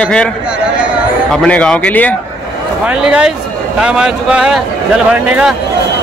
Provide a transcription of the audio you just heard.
फिर अपने गांव के लिए। तो finally guys time आ चुका है जल भरने का।